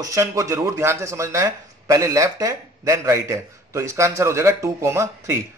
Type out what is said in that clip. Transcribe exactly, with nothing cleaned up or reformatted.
Question को जरूर ध्यान से समझना है, पहले लेफ्ट है then right है, तो इसका आंसर हो जाएगा two comma three.